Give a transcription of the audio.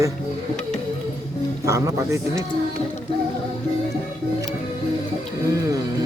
Tama, pati tinik.